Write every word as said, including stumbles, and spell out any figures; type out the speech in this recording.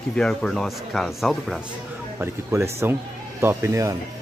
Que vieram por nós, Casal do Braço. Olha que coleção top, né, Ana?